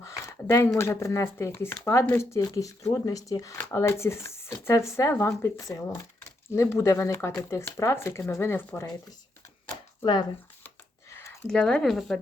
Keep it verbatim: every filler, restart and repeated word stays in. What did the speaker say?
День може принести якісь складності, якісь трудності, але ці, це все вам під силу. Не буде виникати тих справ, з якими ви не впораєтесь. Леви. Для левів випадає.